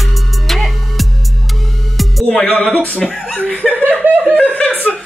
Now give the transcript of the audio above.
Ne. Oh my God, gle koliko sam.